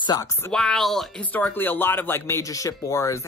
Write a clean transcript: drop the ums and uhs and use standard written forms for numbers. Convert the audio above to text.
Sucks. While historically a lot of like major ship wars